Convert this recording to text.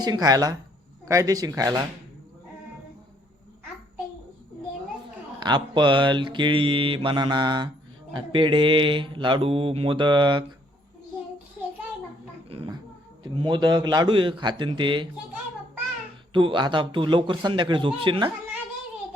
देशील खायला? काय देशील खायला? ॲपल, केळी, बनाना, पेढे, लाडू, मोदक. ते मोदक लाडू खाते न ते. तू आता तू लवकर संध्याकाळी झोपशील ना?